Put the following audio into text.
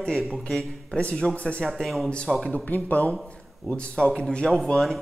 Ter, porque para esse jogo o CSA tem um desfalque do Pimpão, o desfalque do Giovani.